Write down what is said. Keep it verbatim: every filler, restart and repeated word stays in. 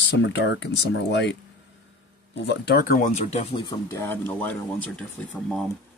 Some are dark and some are light. The darker ones are definitely from Dad, and the lighter ones are definitely from Mom.